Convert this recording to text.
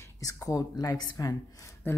is called lifespan. The